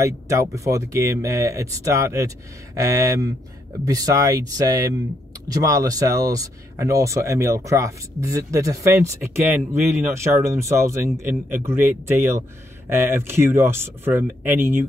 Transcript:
I doubt before the game had started. Besides Jamal Lascelles and also Emil Krafth. The defence, again, really not showering themselves in a great deal of kudos from any